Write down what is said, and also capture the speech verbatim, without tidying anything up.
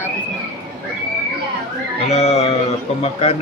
Apa semua? Kalau pemakanan.